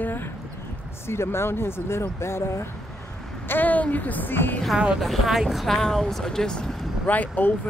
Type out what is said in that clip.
See the mountains a little better. And you can see how the high clouds are just right over.